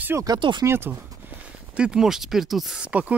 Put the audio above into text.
Все, котов нету. Ты можешь теперь тут спокойно.